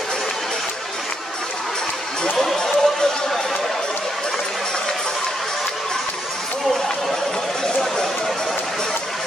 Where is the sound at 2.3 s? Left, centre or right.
Centre.